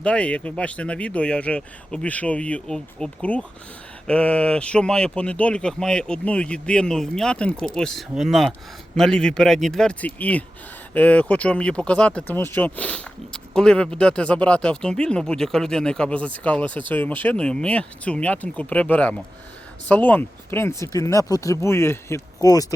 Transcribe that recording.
Як ви бачите на відео, я вже обійшов її об круг. Що має по недоліках? Має одну єдину вм'ятинку, ось вона на лівій передній дверці. І хочу вам її показати, тому що коли ви будете забирати автомобіль, ну, будь-яка людина, яка би зацікавилася цією машиною, ми цю вм'ятинку приберемо. Салон, в принципі, не потребує якогось.